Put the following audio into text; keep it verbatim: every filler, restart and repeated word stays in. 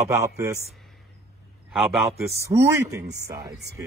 About this? How about this sweeping side spin?